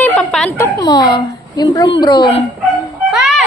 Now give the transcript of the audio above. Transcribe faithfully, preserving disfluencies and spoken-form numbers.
Yung pampaantok mo. Yung brum-brum.